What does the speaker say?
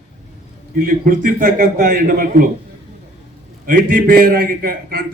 ಇಲ್ಲಿ ಕುಳಿತಿರ್ತಕ್ಕಂಥ ಹೆಣ್ಣು ಮಕ್ಕಳು IT pair ಆಗಿ ಕಾಣ್ತಾ.